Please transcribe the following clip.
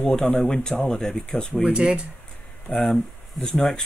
Wood on a winter holiday because we did. There's no extra.